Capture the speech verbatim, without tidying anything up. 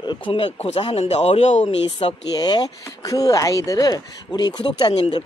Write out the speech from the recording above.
구매고자 하는데 어려움이 있었기에 그 아이들을 우리 구독자님들.